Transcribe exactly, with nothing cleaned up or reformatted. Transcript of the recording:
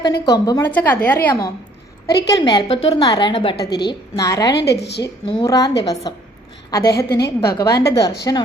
കൊമ്പ് മുളച്ച കഥയറിയാമോ? ഒരിക്കൽ മേൽപ്പത്തൂർ നാരായണ ഭട്ടതിരി നാരായണൻ രചിച്ച് നൂറാം ദിവസം അദ്ദേഹത്തിന് ഭഗവാന്റെ ദർശനം.